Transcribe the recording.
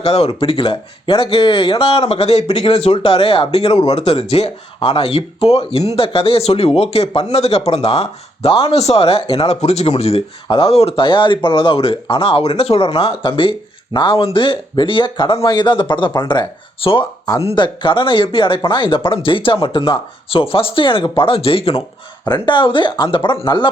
கதை அவர் பிடிக்கல. எனக்கு என்னடா நம்ம கதையை பிடிக்கலன்னு சொல்லிட்டாரே அப்படிங்கிற ஒரு வருத்தம் இருந்துச்சு. ஆனால் இப்போது இந்த கதையை சொல்லி ஓகே பண்ணதுக்கு அப்புறம் தான் தானு சாரை என்னால் புரிஞ்சிக்க முடிஞ்சுது. அதாவது ஒரு தயாரிப்பாளர் தான் அவர். ஆனால் அவர் என்ன சொல்கிறாருன்னா, தம்பி நான் வந்து வெளியே கடன் வாங்கி தான் அந்த படத்தை பண்ணுறேன். ஸோ அந்த கடனை எப்படி அடைப்பேனா இந்த படம் ஜெயிச்சா மட்டும்தான். ஸோ ஃபஸ்ட்டு எனக்கு படம் ஜெயிக்கணும், ரெண்டாவது அந்த படம் நல்ல